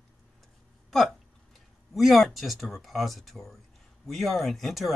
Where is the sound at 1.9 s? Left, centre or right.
Centre.